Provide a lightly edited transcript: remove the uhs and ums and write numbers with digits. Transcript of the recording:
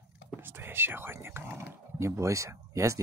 Настоящий охотник. Не бойся, я здесь.